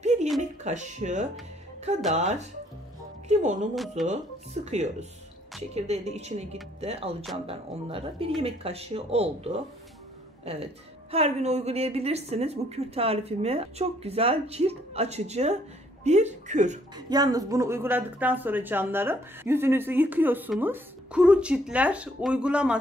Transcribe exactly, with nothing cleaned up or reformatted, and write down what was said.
Bir yemek kaşığı kadar limonumuzu sıkıyoruz. Çekirdeği de içine gitti. Alacağım ben onları. Bir yemek kaşığı oldu. Evet. Her gün uygulayabilirsiniz bu kür tarifimi. Çok güzel cilt açıcı bir kür. Yalnız bunu uyguladıktan sonra canlarım, yüzünüzü yıkıyorsunuz. Kuru ciltler uygulama.